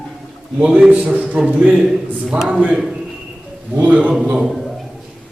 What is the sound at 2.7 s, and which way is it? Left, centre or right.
Speech, centre.